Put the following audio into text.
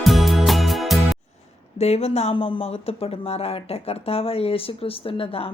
ദൈവനാമം മഹത്വപ്പെടുമാറാകട്ടെ. കർത്താവ് യേശുക്രിസ്തുവിന്റെ നാമം.